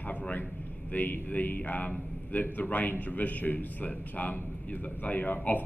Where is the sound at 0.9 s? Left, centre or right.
Left.